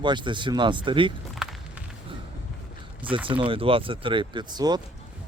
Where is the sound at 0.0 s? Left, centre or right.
Centre.